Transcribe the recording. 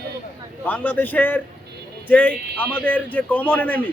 বাংলাদেশের যে আমাদের যে কমন এনিমি।